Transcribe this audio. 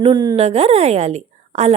నున్నగా రాయాలి. అలా.